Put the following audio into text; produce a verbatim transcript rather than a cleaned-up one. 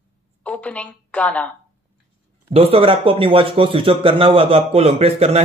Opening गाना। दोस्तों अगर आपको अपनी वॉच को स्विच ऑफ करना हुआ तो आपको लॉन्ग प्रेस करना।